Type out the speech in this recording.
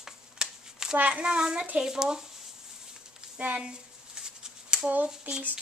Flatten them on the table, then fold these